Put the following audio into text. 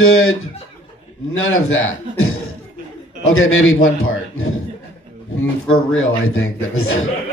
None of that. Okay, maybe one part. For real, I think that was.